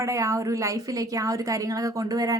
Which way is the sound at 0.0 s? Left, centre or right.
Right.